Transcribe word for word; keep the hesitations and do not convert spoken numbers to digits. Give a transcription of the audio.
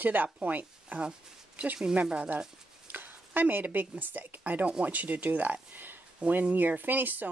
To that point, uh, just remember that I made a big mistake. I don't want you to do that. When you're finished sewing,